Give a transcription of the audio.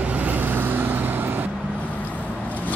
(no speech)